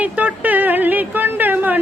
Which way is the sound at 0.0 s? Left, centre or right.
Right.